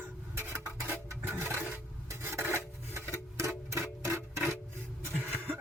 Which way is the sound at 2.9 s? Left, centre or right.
Right.